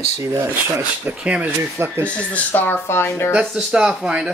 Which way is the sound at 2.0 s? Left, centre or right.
Left.